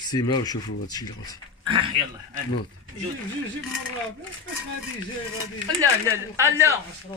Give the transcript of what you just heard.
السيما وشوفوا هادشي اللي قلت. يلا. نوض. جيب جيب مرة باش غادي جاي غادي. لا لا لا لا.